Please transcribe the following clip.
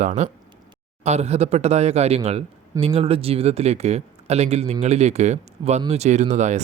അർഹതപ്പെട്ടതായ കാര്യങ്ങൾ നിങ്ങളുടെ ജീവിതത്തിലേക്ക് അല്ലെങ്കിൽ നിങ്ങളിലേക്ക് വന്നു ചേരുന്നതായ.